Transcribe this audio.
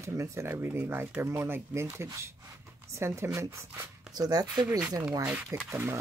Sentiments that I really like. They're more like vintage sentiments. So that's the reason why I picked them up.